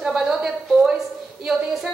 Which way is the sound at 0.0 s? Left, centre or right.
Centre.